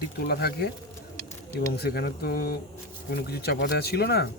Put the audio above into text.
তোলা থাকে এবং সেখানে তো কোনো কিছু চাপা দেওয়া ছিল না।